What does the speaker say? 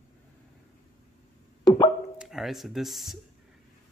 All right, so this